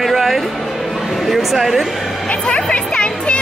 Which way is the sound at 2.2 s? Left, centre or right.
Left.